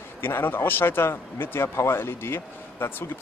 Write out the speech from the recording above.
Den Ein- und Ausschalter mit der Power-LED. Dazu gibt